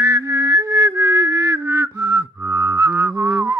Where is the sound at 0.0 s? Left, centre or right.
Right.